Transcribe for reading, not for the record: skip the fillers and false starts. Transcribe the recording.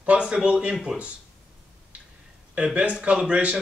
Possible inputs. A best calibration